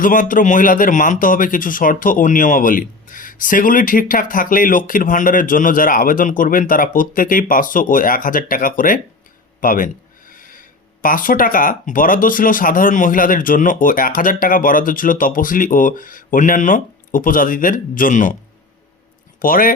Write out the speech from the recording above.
শুধুমাত্র মহিলাদের মানতে হবে কিছু শর্ত ও নিয়মাবলী। সেগুলি ঠিকঠাক থাকলেই লক্ষ্মীর ভাণ্ডারের জন্য যারা আবেদন করবেন তারা প্রত্যেকেই 500 ও 1000 টাকা করে পাবেন। 500 টাকা বরাদ্দ ছিল সাধারণ মহিলাদের জন্য ও 1000 টাকা বরাদ্দ ছিল তপশিলি ও অন্যান্য উপজাতিদের জন্য। পরে।